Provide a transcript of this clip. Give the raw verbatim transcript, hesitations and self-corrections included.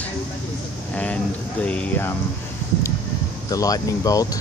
And the, um, the lightning bolt.